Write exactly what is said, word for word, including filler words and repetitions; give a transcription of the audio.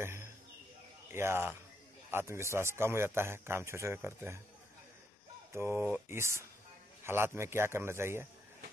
हैं या आत्मविश्वास कम हो जाता है, काम छोड़ छोड़ करते हैं। तो इस हालात में क्या करना चाहिए?